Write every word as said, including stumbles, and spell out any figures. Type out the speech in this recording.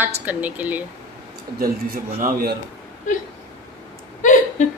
करने के लिए। जल्दी से बनाओ यार।